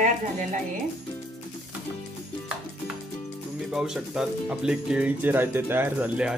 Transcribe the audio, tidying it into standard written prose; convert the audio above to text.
तयार झालेला आहे. तुम्ही पाहू शकतात आपले केळीचे रायते तयार झाले आहे.